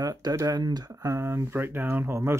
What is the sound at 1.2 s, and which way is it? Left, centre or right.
Speech, right.